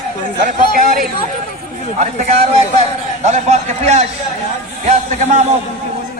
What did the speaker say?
দলের পক্ষে আরিফ, আরিফ থেকে আরো একবার দলের পক্ষে পিয়াস, পিয়াস থেকে মামুন।